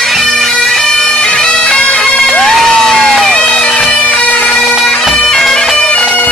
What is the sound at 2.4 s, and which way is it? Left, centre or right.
Music, centre.